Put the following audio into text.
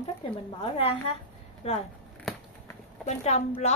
Thích thì mình mở ra ha. Rồi bên trong lót.